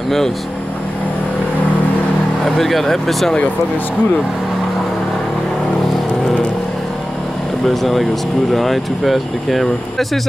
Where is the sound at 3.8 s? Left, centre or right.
Left.